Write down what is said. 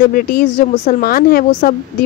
Celebrities जो मुसलमान हैं वो सब।